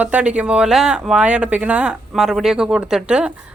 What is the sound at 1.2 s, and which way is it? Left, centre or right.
Speech, right.